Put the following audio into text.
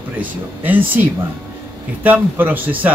Precio. Encima, que están procesados.